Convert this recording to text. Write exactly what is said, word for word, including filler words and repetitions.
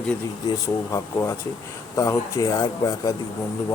যে দিক দিয়ে সৌভাগ্য আছে তা হচ্ছে এক বা একাধিক বন্ধু।